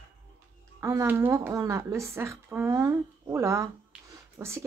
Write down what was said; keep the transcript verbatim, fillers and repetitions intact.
En amour, on a le serpent. Oula, voici.